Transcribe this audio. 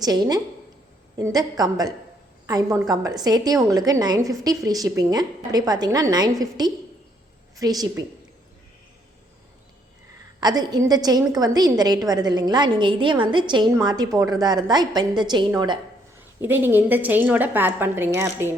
Chain, இந்த compel, ஐம்பொன் compel சேர்த்தே உங்களுக்கு 950 ஃப்ரீ ஷிப்பிங்க. அப்படி பார்த்தீங்கன்னா 950 ஃப்ரீ ஷிப்பிங். அது இந்த செயினுக்கு வந்து இந்த ரேட் வருது இல்லைங்களா? நீங்கள் இதே வந்து செயின் மாற்றி போடுறதா இருந்தால் இப்போ இந்த செயினோட இதே நீங்கள் இந்த செயினோட பேர் பண்ணுறீங்க அப்படின்னா.